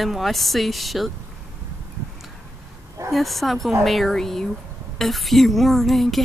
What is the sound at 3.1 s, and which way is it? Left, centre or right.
Speech, centre.